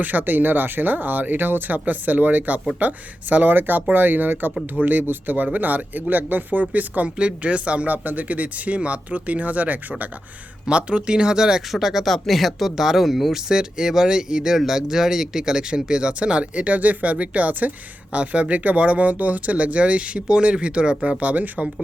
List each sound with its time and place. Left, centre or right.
0.0 s speech: right
7.2 s speech: right
7.9 s speech: right
10.7 s speech: right
11.7 s speech: centre
13.5 s speech: centre; by 21.7 s right